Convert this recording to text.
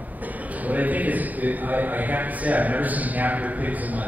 What I think is, I have to say, I've never seen happier pigs in my